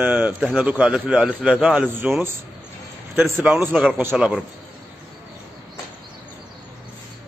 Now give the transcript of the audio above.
فتحنا دوكا على 3، على 2:30 حتى 7:30 نغلقوا ان شاء الله بربي.